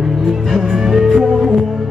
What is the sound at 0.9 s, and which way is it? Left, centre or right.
Music, centre.